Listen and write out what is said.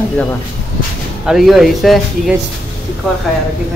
যাবা। আৰু ইও আহিছে, ই গাইছ শিখৰ খায় আৰু।